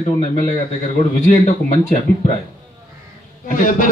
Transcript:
ఉన్న ఎమ్మెల్యే గారి దగ్గర కూడా విజయ్ అంటే ఒక మంచి అభిప్రాయం. అంటే.